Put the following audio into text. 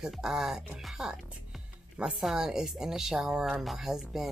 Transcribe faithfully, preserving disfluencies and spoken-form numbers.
'Cause I am hot. My son is in the shower. My husband